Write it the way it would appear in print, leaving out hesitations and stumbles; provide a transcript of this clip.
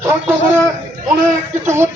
সহ্য করে অনেক কিছু।